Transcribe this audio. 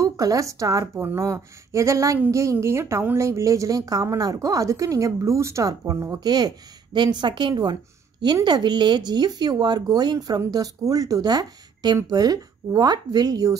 Colour star போடணும். எதெல்லாம் இங்கேயும் இங்கேயும் டவுன்லையும் வில்லேஜ்லேயும் காமனாக இருக்கும், அதுக்கு நீங்கள் ப்ளூ ஸ்டார் போடணும். Okay, then second one, in the village if you are going from the school to the temple, what will you